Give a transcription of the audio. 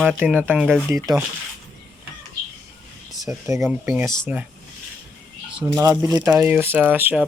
Mga tinatanggal dito sa tagang pingas na. So nakabili tayo sa Shopee.